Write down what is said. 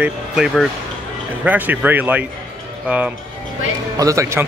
Grape flavored, and they're actually very light. Oh, there's like chunks.